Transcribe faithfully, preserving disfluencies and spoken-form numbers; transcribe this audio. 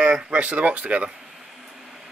Rest of the box together.